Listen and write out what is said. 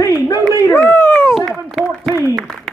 New leader, 7:14.